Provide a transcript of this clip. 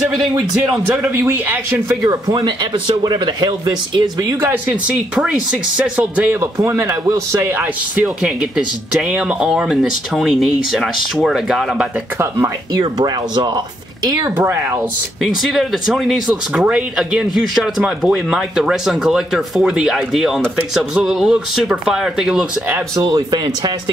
Everything we did on WWE Action Figure Appointment episode, whatever the hell this is, but you guys can see pretty successful day of appointment. I will say I still can't get this damn arm in this Tony Nese, and I swear to God I'm about to cut my ear brows off. Ear brows. You can see there the Tony Nese looks great. Again, huge shout out to my boy Mike, the Wrestling Collector, for the idea on the fix-up. So it looks super fire. I think it looks absolutely fantastic.